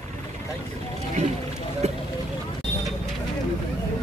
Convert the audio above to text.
Thank you.